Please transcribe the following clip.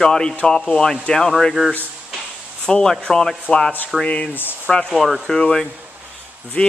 Scotti top of the line downriggers, full electronic flat screens, freshwater cooling, V8